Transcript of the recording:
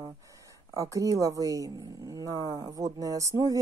Акриловый на водной основе.